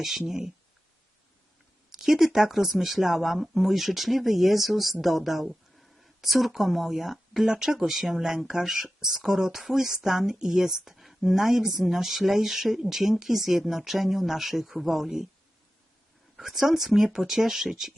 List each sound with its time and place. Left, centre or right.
0.0 s speech: centre
1.9 s speech: centre
16.4 s speech: centre